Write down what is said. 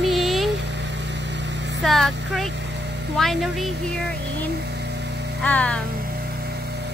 Sa Creek Winery here in